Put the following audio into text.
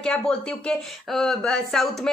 क्या बोलती हूँ कि साउथ में।